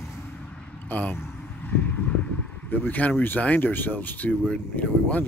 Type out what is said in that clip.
That we kind of resigned ourselves to, where, you know, we wanted